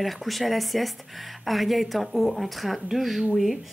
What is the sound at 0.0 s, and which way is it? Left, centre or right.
A woman's voice, centre.